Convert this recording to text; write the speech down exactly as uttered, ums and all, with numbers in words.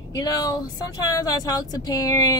You know, sometimes I talk to parents.